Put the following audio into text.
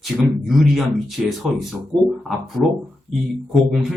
지금 유리한 위치에 서 있었고 앞으로 이 고공